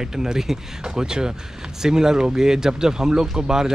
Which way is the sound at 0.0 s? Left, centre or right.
Centre.